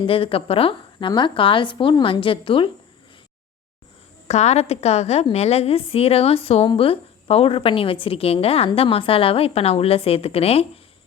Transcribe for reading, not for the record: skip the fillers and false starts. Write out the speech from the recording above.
வெந்ததுக்கப்புறம் நம்ம 1/4 ஸ்பூன் மஞ்சத்தூள், காரத்துக்காக மிளகு, சீரகம், சோம்பு பவுட்ரு பண்ணி வச்சுருக்கேங்க. அந்த மசாலாவை இப்போ நான் உள்ளே சேர்த்துக்கிறேன்.